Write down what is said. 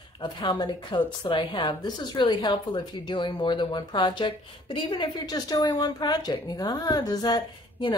of how many coats that I have. This is really helpful if you're doing more than one project, but even if you're just doing one project and you go, does that,